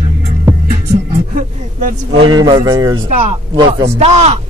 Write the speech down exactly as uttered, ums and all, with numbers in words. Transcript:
That's Look at my fingers. Stop. Look 'em. Stop.